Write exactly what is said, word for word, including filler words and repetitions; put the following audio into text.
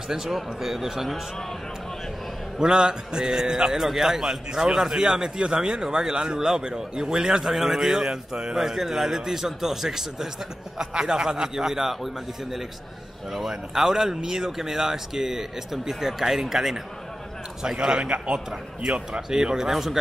Ascenso hace dos años. Bueno, nada, eh, es lo que hay. Raúl García ha metido también, lo que pasa es que la han anulado, pero. Y Williams también ha Y metido. Bueno, Williams también ha es que en el metido. Atleti son todos ex, entonces era fácil que hubiera hoy maldición del ex. Pero bueno. Ahora el miedo que me da es que esto empiece a caer en cadena. O sea, que ahora venga otra y otra. y otra. Sí, porque tenemos un